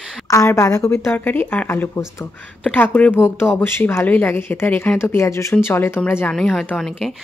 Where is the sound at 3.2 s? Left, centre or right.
Left.